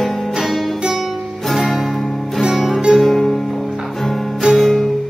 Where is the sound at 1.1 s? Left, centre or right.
Centre.